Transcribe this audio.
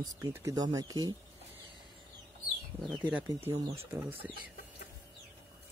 Uns pintos que dormem aqui. Agora tirar pintinho eu mostro pra vocês.